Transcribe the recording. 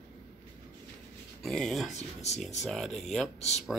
Yeah, so you can see inside there. Yep, spring.